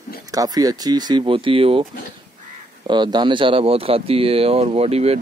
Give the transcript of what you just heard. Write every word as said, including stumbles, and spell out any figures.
काफ़ी अच्छी सीप होती है वो, दाने चारा बहुत खाती है और बॉडी वेट।